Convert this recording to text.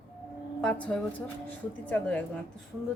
5-6 বছর। সুতির চাদর একদম এত সুন্দর।